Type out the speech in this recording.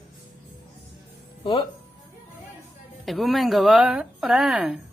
Bu. Ibu main gawa ora?